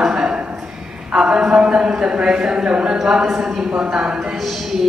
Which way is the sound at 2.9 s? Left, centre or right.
Centre.